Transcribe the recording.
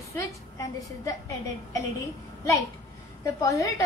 Switch and this is the LED light. The positive.